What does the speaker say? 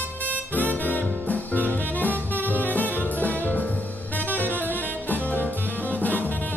(no speech)